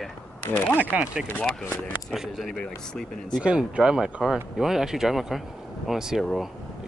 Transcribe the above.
Yeah. I want to kind of take a walk over there and see if there's anybody like sleeping inside. You can drive my car. You want to actually drive my car? I want to see it roll.